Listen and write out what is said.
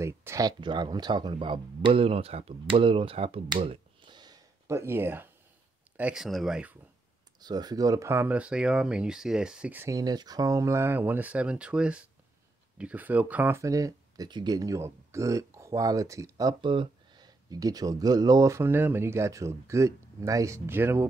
A tack driver. I'm talking about bullet on top of bullet on top of bullet. But yeah, excellent rifle. So if you go to Palmetto State Armory and you see that 16-inch chrome line, 1-7 twist, you can feel confident that you're getting you a good quality upper. You get you a good lower from them, and you got you a good, nice general